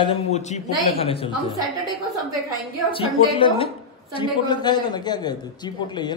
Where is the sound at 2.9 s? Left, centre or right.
Centre.